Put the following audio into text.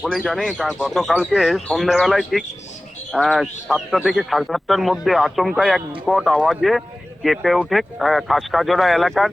বলেই জানি, গতকালকে সন্ধ্যাবেলায় ঠিক 7টা থেকে 7:30টার মধ্যে আচমকায় এক বিকট আওয়াজে কেঁপে ওঠে খাসকাজোড়া এলাকার।